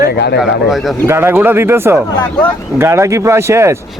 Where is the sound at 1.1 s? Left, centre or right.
Right.